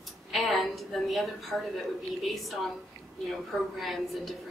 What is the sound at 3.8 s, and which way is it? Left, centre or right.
Speech, centre.